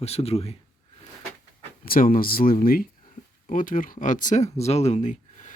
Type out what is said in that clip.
Ось у другий. Це у нас зливний отвір, а це заливний.